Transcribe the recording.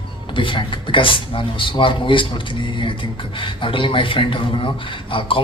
To be frank, because ನಾನು ಸುಮಾರು movies ನೋಡ್ತೀನಿ. I think not only my friend ಅವರು.